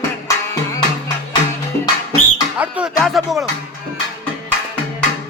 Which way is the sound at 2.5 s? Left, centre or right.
Centre.